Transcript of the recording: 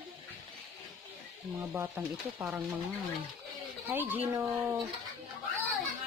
Yung mga batang ito parang mga... Hi, Gino!